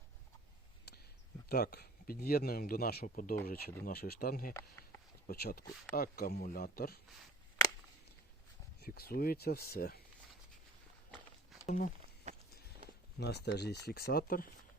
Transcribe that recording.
Так, під'єднуємо до нашого подовжувача, до нашої штанги спочатку акумулятор. Фіксується все. У нас теж є фіксатор.